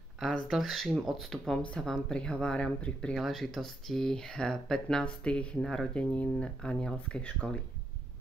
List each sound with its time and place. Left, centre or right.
0.2 s speech: centre
3.2 s speech: centre